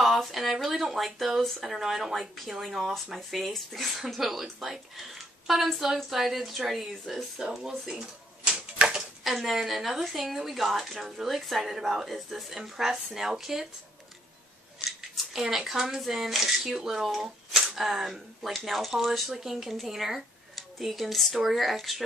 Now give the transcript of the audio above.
Off, and I really don't like those. I don't know, I don't like peeling off my face because that's what it looks like. But I'm still excited to try to use this, so we'll see. And then another thing that we got that I was really excited about is this Impress Nail Kit. And it comes in a cute little like nail polish looking container that you can store your extra.